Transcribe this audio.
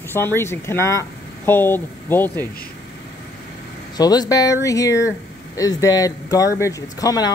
For some reason cannot hold voltage. So this battery here is dead, garbage. It's coming out.